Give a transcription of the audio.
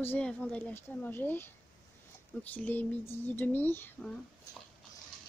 Avant d'aller acheter à manger. Donc il est midi et demi. Voilà.